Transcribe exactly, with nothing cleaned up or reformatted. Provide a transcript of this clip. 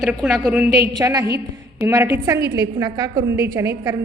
खुणा करून द्यायच्या नाहीत. मी मराठीत सांगितले, खुणा का करून द्यायच्या नाहीत, कारण.